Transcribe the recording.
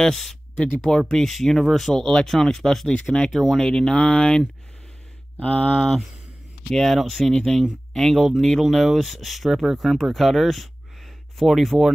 This 54-piece Universal Electronic Specialties connector, $189. Yeah, I don't see anything. Angled needle nose stripper crimper cutters, $44.